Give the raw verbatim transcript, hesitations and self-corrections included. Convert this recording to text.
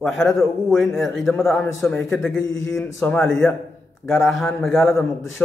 Waa xerada ugu weyn ee ciidamada AMISOM ay ka degan yihiin Soomaaliya, gaar ahaan magaalada Muqdisho.